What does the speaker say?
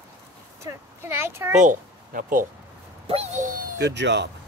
Turn. Can I turn? Pull. Now pull. Good job.